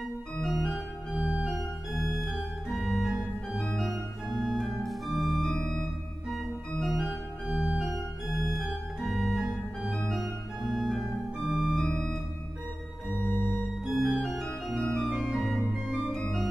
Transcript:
(no speech)